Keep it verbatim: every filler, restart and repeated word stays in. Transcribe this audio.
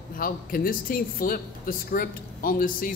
How can this team flip the script on this season?